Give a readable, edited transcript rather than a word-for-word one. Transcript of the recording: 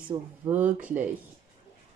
So wirklich.